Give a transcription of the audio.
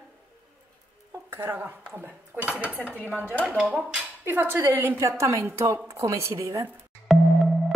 Ok raga, vabbè, questi pezzetti li mangerò dopo. Vi faccio vedere l'impiattamento come si deve.